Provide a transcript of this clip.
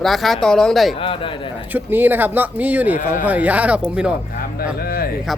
ราคาต่อรองได้ ได้ได้ได้ ชุดนี้นะครับเนาะมีอยู่นี่ของห้อยยาครับผมพี่น้อง ถามได้เลย นี่ครับ